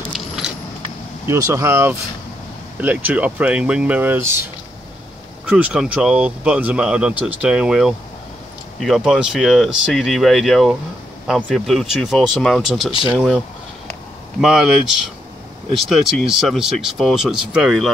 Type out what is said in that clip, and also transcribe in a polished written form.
You also have electric operating wing mirrors, cruise control, buttons are mounted onto the steering wheel. You got buttons for your CD radio and for your Bluetooth also mounted onto the steering wheel. Mileage is 13,764, so it's very low.